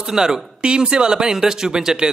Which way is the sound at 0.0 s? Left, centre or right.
Centre.